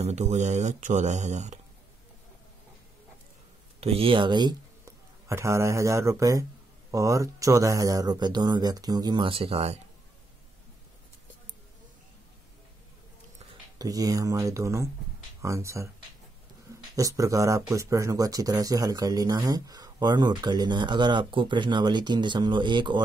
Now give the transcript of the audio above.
में, तो हो जाएगा 14,000। तो ये आ गई 18,000 रुपये और 14,000 रुपये दोनों व्यक्तियों की मासिक आय। तो ये है हमारे दोनों आंसर। इस प्रकार आपको इस प्रश्न को अच्छी तरह से हल कर लेना है और नोट कर लेना है। अगर आपको प्रश्नावली 3.1 और